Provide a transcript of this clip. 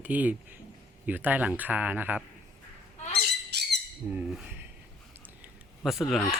ที่ อยู่ใต้หลังคานะครับ วัสดุหลัง